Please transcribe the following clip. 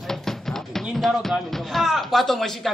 Nyi ndaro ga min do. Ha, kwato mashi ka.